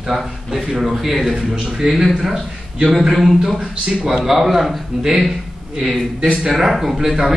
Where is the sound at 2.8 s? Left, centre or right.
Centre.